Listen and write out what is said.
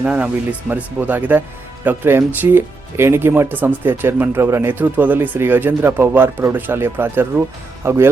ನಾವು ಇಲ್ಲಿ ಸ್ಮರಿಸಬಹುದಾಗಿದೆ. Doctor MG Enigimath ಸಂಸ್ಥೆಯ ಚೇರ್ಮನ್ ರವರ ನೇತೃತ್ವದಲ್ಲಿ ಶ್ರೀ ಗಜೇಂದ್ರ ಪವಾರ್ ಪ್ರೌಢಶಾಲೆಯ ಪ್ರಾಚಾರ್ಯರು ಹಾಗೂ.